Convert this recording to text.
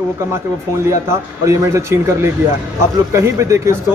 वो कमा के वो फ़ोन लिया था और ये मेरे से छीन कर ले गया। आप लोग कहीं भी देखें इसको।